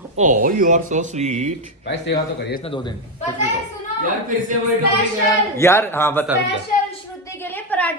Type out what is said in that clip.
Oh you are so sweet. भाई सेवा तो करी इसने 2 दिन। पता है, सुनो यार फिर से वही टॉपिक यार। हाँ बता। स्पेशल श्रुति के लिए पराठे।